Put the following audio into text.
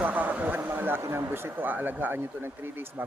Makakakuha ng mga lucky numbers nito, aalagaan nyo to ng 3 days.